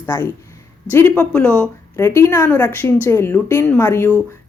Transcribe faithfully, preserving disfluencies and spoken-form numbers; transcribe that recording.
జీడిపప్పులో రెటీనాను రక్షించే లుటిన్ మరియు